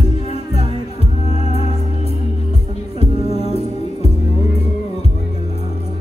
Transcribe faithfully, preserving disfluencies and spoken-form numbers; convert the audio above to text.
ใจทาง สังสารที่ก็ จะลา